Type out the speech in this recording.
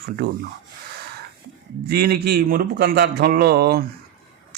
ఉన్నాం. దీనికి మునుపు కందార్థంలో.